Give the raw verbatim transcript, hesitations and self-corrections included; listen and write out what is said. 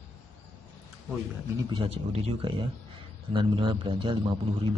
Oh iya, ini bisa C O D juga ya, dengan minimal belanja lima puluh ribu.